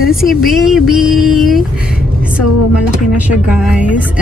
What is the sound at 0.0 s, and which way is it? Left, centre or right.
Speech, centre.